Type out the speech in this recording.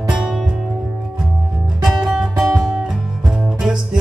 Pues.